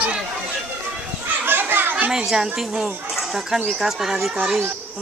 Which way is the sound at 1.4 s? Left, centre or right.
Right.